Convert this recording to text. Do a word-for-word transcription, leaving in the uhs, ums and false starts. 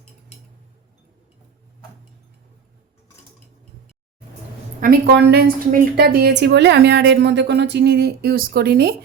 আমি কনডেন্সড মিল্কটা দিয়েছি বলে আমি আর এর মধ্যে কোনো চিনি ইউজ করিনি।